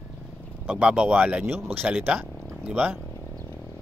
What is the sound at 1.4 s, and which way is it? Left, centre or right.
Speech, right.